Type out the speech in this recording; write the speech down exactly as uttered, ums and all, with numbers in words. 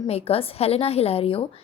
Makers Helena Hilario.